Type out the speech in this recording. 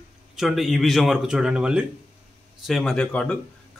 చూడండి ఈ బీజం వరకు చూడండి, మళ్ళీ సేమ్ అదే కార్డు.